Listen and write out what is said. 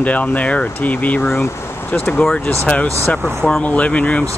Down there, a TV room, just a gorgeous house, separate formal living room.